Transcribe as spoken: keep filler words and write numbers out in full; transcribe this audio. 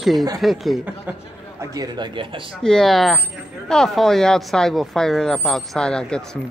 Picky, picky. I get it, I guess. Yeah. I'll follow you outside. We'll fire it up outside. I'll get some.